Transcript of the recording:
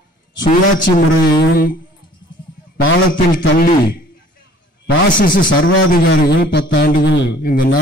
சுயாட்சி முறையையும் பாலத்தில் தள்ளி பாசிச சர்வாதிகாரிகள் 10 ஆண்டுகள் இந்த.